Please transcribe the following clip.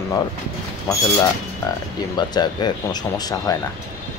নর, মাশাআল্লাহ, ডিম বাচ্চা কোনো সমস্যা হয় না।